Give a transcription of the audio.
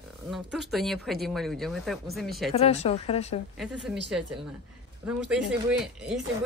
Ну, то, что необходимо людям, это замечательно. Хорошо, хорошо. Это замечательно. Потому что если бы